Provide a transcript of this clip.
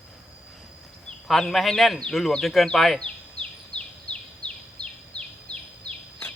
พันไม่ให้แน่นหรือหลวมจนเกินไป